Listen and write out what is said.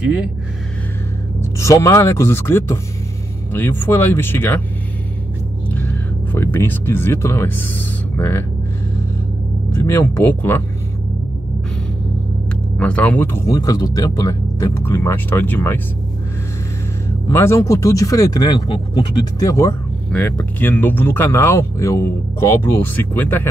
Somar, né, com os inscritos. E foi lá investigar. Foi bem esquisito, né? Mas, né, filmei um pouco lá. Mas tava muito ruim por causa do tempo, né? O tempo climático tava demais. Mas é um conteúdo diferente, né? Um conteúdo de terror, né? Pra quem é novo no canal, eu cobro R$ 50.